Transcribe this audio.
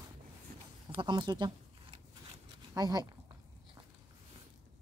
笹かましおちゃん。はいはい。